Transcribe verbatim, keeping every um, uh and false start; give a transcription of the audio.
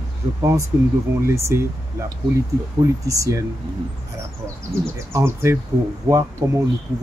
Je pense que nous devons laisser la politique politicienne à la porte et entrer pour voir comment nous pouvons.